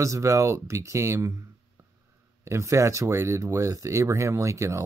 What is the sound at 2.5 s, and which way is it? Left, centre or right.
Speech, right.